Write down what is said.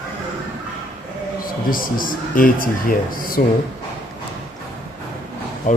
So this is 80 here. So I'll